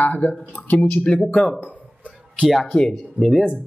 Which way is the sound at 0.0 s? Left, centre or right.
Left.